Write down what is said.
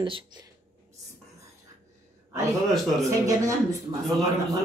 Arkadaşlar sen kendine mi Müslümansın? Videolarımızı.